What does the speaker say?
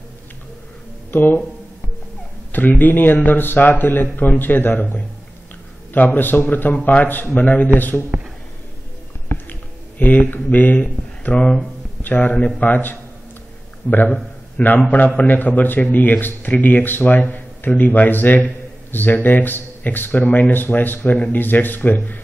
તો 3Dની અંદર સાત ઇલેક્ટ્રોન છે ધારો કે, તો આપણે સૌપ્રથમ પાંચ બનાવી દેશું. એક, બે, ત્રણ, ચાર અને પાંચ, બરાબર? નામ પણ આપણને ખબર છે, d x 3d x y, 3d y z, z x, x square minus y square અને D Z square.